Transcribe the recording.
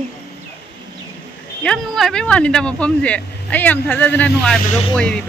ꯌꯥꯝ ꯅꯨꯡꯉꯥꯏꯕꯩ ꯋꯥꯅꯤꯗ ꯃꯐꯝꯁꯦ꯫ ꯑꯩ ꯌꯥꯝ ꯊꯥꯖꯗꯅ ꯅꯨꯡꯉꯥꯏꯕꯗꯣ ꯑꯣꯏꯔꯤꯕ꯫